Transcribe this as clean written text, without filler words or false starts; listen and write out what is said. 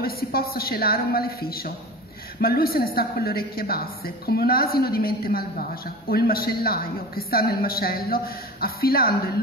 Si possa celare un maleficio. Ma lui se ne sta con le orecchie basse, come un asino di mente malvagia, o il macellaio che sta nel macello affilando il